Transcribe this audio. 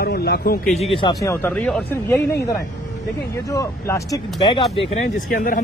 लाखों केजी के हिसाब से यहाँ उतर रही है। और सिर्फ यही नहीं, इधर आए देखिए, ये जो प्लास्टिक बैग आप देख रहे हैं जिसके अंदर हम।